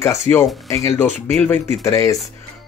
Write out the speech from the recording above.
En el 2023.